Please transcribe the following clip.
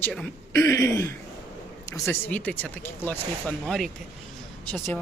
Вечором все світиться, такі класні фонарики. Зараз я